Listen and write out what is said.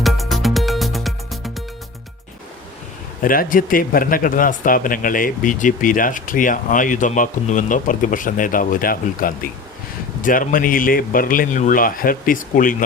രാജ്യത്തെ ഭരണഘടനാ സ്ഥാപനങ്ങളെ ബിജെപി രാഷ്ട്രീയ ആയുധമാക്കുന്നുവെന്ന് പ്രതിപക്ഷ നേതാവ് രാഹുൽ ഗാന്ധി. ജർമ്മനിയിലെ ബെർലിനിലുള്ള ഹെർട്ടി സ്കൂളിൽ.